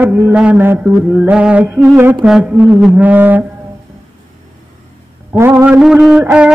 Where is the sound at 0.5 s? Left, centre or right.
Right.